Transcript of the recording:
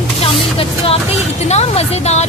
शामिल करते हो, आपका ये इतना मज़ेदार।